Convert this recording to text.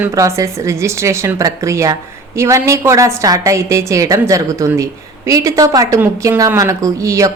Process, registration ప్రక్రియ ఇవన్నీ కూడా స్టార్ట్ అయితే చేయడం జరుగుతుంది. వీటితో పాటు ముఖ్యంగా మనకు ఈ యొక్క